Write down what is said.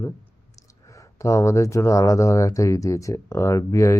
তো আমাদের জন্য আলাদাভাবে একটা দিয়েছে। আর বিআর।